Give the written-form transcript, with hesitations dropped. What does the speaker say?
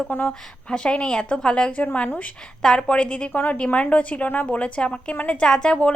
কোনো ভাষাই নেই, এত ভালো একজন মানুষ। তারপরে দিদির কোনো ডিমান্ডও ছিল না, বলেছে আমাকে মানে যা যা।